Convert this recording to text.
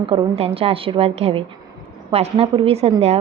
करून त्यांचे आशीर्वाद घ्यावे. वाचनापूर्वी संध्या.